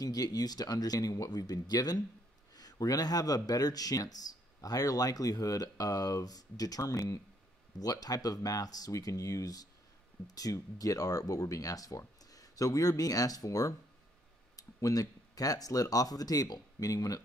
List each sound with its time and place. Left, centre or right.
0.0 s speech: left
7.8 s speech: left